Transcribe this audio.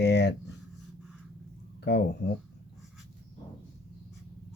896.